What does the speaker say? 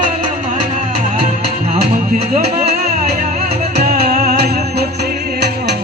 નામથી જો માયા બનાય પછી.